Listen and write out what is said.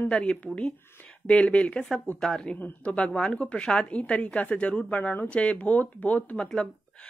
अंदर ये पूड़ी bell bell के सब उतार रही हूँ। तो भगवान को प्रसाद ई तरीका से ज़रूर बनाना चाहिए। बहुत बहुत मतलब।